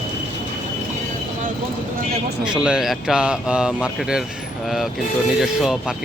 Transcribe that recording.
আসলে একটা মার্কেটের কিন্তু নিজস্ব পার্কিং।